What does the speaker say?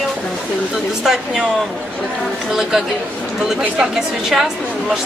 Тобто достатньо велика кількість учасників.